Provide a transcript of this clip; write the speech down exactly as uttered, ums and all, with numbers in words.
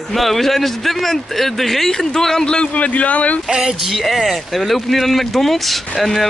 Nou, we zijn dus op dit moment de regen door aan het lopen met Dilano. Edgy, eh. Nee, we lopen nu naar de McDonald's. En uh,